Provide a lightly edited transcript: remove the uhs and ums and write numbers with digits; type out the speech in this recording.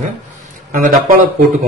அந்த டப்பால போட்டுக்கோங்க.